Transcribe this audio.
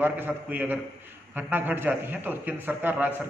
के साथ कोई अगर घटना घट जाती है तो केंद्र सरकार, राज्य सरकार।